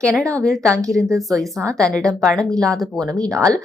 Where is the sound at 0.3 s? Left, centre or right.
Centre.